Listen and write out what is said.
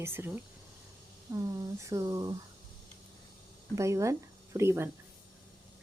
ಹೆಸರು. So buy one free one.